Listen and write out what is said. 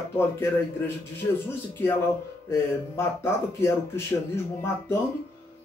Católica era a igreja de Jesus e que ela matava, que era o cristianismo matando.